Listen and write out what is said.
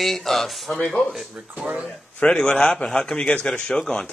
How many votes? It recorded. Freddie, what happened? How come you guys got a show going?